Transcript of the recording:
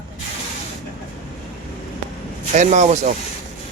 Ayan mga boss, oh.